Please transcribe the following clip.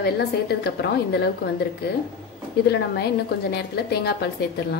வெல்லம் சேர்த்ததுக்கப்புறம் இந்த அளவுக்கு வந்திருக்கு. இதில் நம்ம இன்னும் கொஞ்சம் நேரத்தில் தேங்காய் பால் சேர்த்துடலாம்.